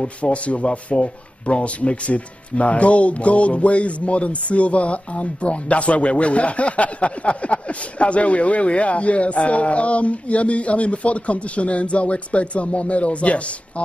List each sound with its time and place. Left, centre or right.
0.0 s speech: left